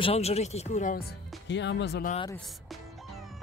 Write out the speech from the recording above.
Schauen schon richtig gut aus. Hier haben wir Solaris.